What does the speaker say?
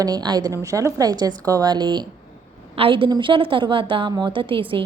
5 నిమిషాలు ఫ్రై చేసుకోవాలి. 5 నిమిషాల తర్వాత మూత తీసి.